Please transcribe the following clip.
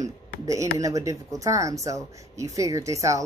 The ending of a difficult time. So you figured this all